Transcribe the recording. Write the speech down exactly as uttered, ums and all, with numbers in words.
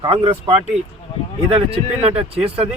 Congress party ఏదైనా చెప్పిందంటే చేస్తుంది.